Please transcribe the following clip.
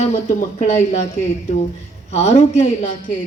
ಮತ್ತು ಮಕ್ಕಳ ಇಲಾಖೆ ಇತ್ತು, ಆರೋಗ್ಯ ಇಲಾಖೆ.